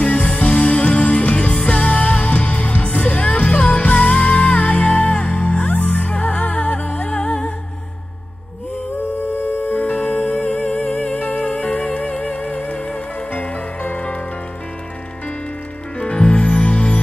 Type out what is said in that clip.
수 있어. 슬픈 나의 사랑.